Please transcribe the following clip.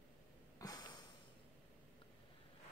(no speech)